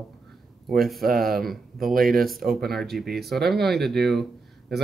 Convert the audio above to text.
with the latest OpenRGB. So what I'm going to do is